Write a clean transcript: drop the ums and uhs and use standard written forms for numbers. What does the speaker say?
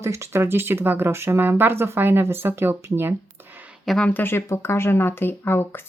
42 grosze. Mają bardzo fajne, wysokie opinie. Ja Wam też je pokażę na tej aukcji.